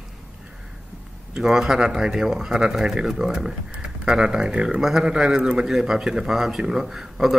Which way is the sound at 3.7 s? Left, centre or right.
Right.